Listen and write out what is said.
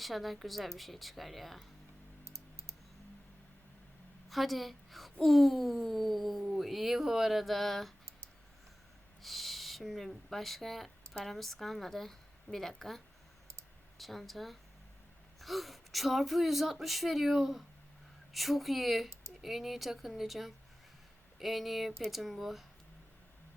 İnşallah güzel bir şey çıkar ya. Hadi. Uuu, iyi bu arada. Şimdi başka paramız kalmadı. Bir dakika. Çanta. Çarpı 160 veriyor. Çok iyi. En iyi takın diyeceğim. En iyi petim bu.